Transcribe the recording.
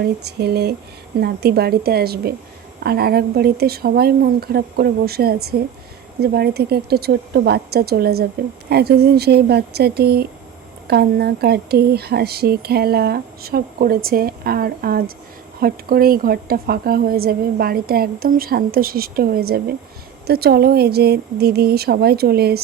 বাড়ির ছেলে নাতি বাড়িতে আসবে, আর আরেক বাড়িতে সবাই মন খারাপ করে বসে আছে যে বাড়ি থেকে একটা ছোট্ট বাচ্চা চলে যাবে। এতদিন সেই বাচ্চাটি কান্নাকাটি, হাসি, খেলা সব করেছে, আর আজ হট করেই ঘরটা ফাঁকা হয়ে যাবে, বাড়িটা একদম শান্তশিষ্ট হয়ে যাবে। তো চলো, এই যে দিদি সবাই চলে এসেছে।